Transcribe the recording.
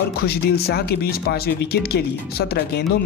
और खुशदिल शाह के बीच पांचवें विकेट के लिए 17 गेंदों में।